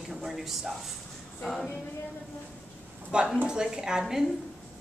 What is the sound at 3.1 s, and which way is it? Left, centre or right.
Speech, centre.